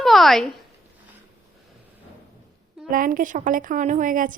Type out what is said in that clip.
বয়। রায়ানকে সকালে খাওয়ানো হয়ে গেছে।